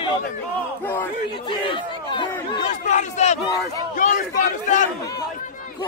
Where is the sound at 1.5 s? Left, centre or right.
Centre.